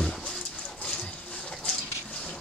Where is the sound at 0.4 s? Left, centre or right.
Left.